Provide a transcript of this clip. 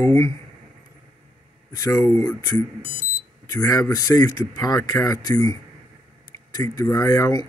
So to have a safe, the podcast to take the ride out.